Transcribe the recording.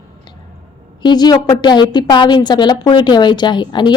ही जी योकपट्टी आहे ती 0.25 इंच आपल्याला पुढे ठेवायची आहे आणि.